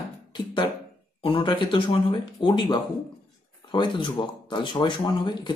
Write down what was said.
ঠিক তার অন্যটার ক্ষেত্রেও সমান হবে। ওডি বাহু সবাই তো ধ্রুবক, তাহলে সবাই সমান হবে। এক্ষেত্রে।